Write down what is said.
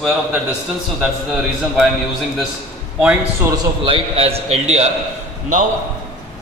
Square of the distance. So that's the reason why I'm using this point source of light as LDR. Now